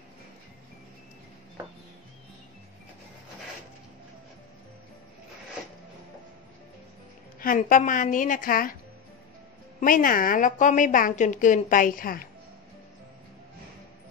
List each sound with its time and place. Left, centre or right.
7.3 s a woman's voice: left
9.8 s a woman's voice: left